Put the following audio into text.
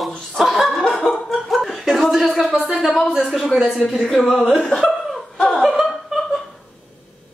Я думала, ты сейчас скажешь, поставь на паузу, я скажу, когда тебя перекрывала.